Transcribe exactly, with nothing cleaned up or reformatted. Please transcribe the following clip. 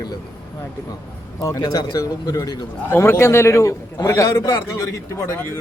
നാട്ടിൽ. ഓക്കെ. അതിന്റെ ചർച്ചകളും പരിപാടിയൊക്കെ പോകും. ഒമർക്ക് എന്തായാലും ഒരു എല്ലാവരും പ്രാർത്ഥിക്കും, ഒരു ഹിറ്റ് പടം എനിക്ക്.